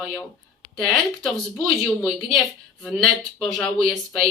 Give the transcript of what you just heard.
Ten, kto wzbudził mój gniew, wnet pożałuje swej.